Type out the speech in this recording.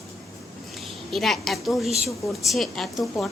এরা এত হিসু করছে, এত।